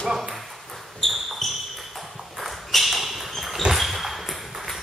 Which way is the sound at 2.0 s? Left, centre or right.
Centre.